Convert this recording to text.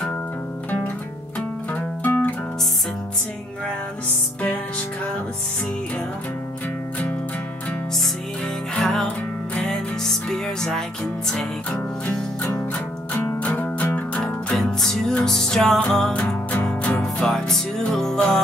Sitting round the Spanish Colosseum, seeing how many spears I can take. I've been too strong for far too long.